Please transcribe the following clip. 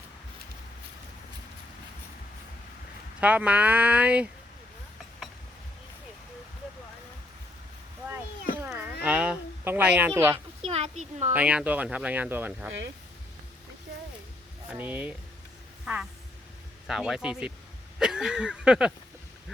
ชอบไหม ต้องรายงานตัว ขี้หมาติดหมอน รายงานตัวก่อนครับ รายงานตัวก่อนครับ อันนี้ ค่ะ สาววัย40